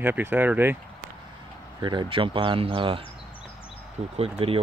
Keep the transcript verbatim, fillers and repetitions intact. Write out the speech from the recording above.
Happy Saturday. Figured I'd jump on, uh, do a quick video.